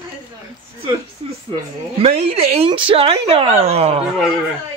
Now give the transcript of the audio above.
这是什么？ Made in China。对对对。